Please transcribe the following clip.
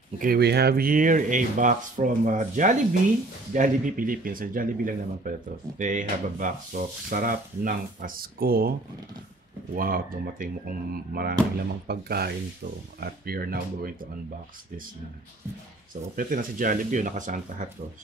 Okay, we have here a box from Jollibee. Jollibee Philippines. So, Jollibee lang naman pala ito. They have a box of Sarap ng Pasko. Wow, dumating mukhang maraming lamang pagkain to. At we are now going to unbox this na. So, open na si Jollibee, naka-Santa hat to.